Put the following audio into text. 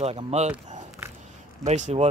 Like a mud. Basically what